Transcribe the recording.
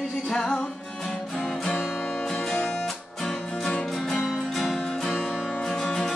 Town.